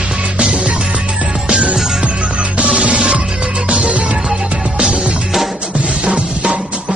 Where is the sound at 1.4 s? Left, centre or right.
Right.